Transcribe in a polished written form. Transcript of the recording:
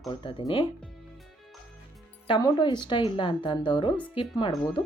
ಹಾಕ್ಕೊಳ್ತಾ ಇದ್ದೀನಿ. ಟೊಮೊಟೊ ಇಷ್ಟ ಇಲ್ಲ ಅಂತ ಅಂದವರು ಸ್ಕಿಪ್ ಮಾಡ್ಬೋದು.